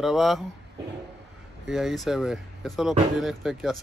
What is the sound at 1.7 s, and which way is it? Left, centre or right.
Speech, centre.